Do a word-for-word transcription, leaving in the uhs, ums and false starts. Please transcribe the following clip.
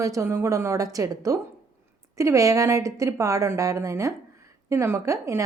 വെച്ച് ഒന്നും കൂടെ ഒന്ന് ഉടച്ചെടുത്തു. ഇത്തിരി വേകാനായിട്ട് ഇത്തിരി പാടുണ്ടായിരുന്നതിന്. ഇനി നമുക്ക് ഇതിനകത്ത്.